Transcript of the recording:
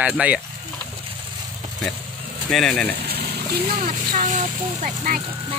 ដីនេះនេះនេះនេះ ពីនោះមកថងពូបាច់បាច់។